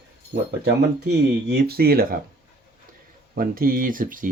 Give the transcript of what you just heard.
งวดประจำวันที่ 24 แล้วครับ วันที่